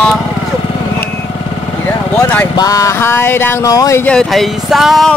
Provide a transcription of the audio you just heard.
Chúc mừng gì đó quên rồi. Bà hai đang nói với thầy Sáu.